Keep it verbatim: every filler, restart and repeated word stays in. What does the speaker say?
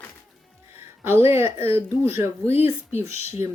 Але дуже виспівші.